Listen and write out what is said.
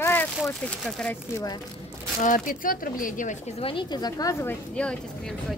Какая кошечка красивая. 500 рублей, девочки, звоните, заказывайте, делайте скриншот.